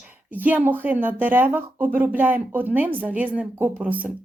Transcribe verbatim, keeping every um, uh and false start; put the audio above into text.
Є мохи на деревах, обробляємо одним залізним купоросом.